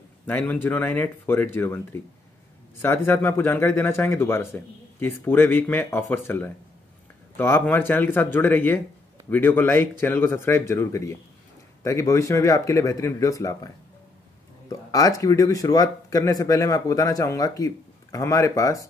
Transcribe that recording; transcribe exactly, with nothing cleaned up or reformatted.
nine one zero nine eight four eight zero one three. साथ ही साथ मैं आपको जानकारी देना चाहेंगे दोबारा से कि इस पूरे वीक में ऑफर्स चल रहे हैं, तो आप हमारे चैनल के साथ जुड़े रहिए, वीडियो को लाइक, चैनल को सब्सक्राइब जरूर करिए ताकि भविष्य में भी आपके लिए बेहतरीन वीडियोस ला पाएँ। तो आज की वीडियो की शुरुआत करने से पहले मैं आपको बताना चाहूँगा कि हमारे पास।